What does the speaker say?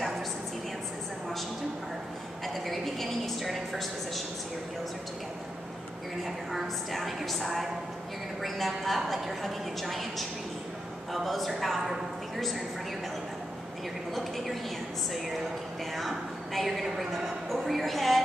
Afrocency Dances in Washington Park. At the very beginning, you start in first position, so your heels are together. You're going to have your arms down at your side. You're going to bring them up like you're hugging a giant tree. Elbows are out, your fingers are in front of your belly button. And you're going to look at your hands, so you're looking down. Now you're going to bring them up over your head.